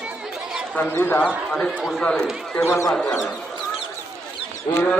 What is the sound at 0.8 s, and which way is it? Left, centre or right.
Speech, left.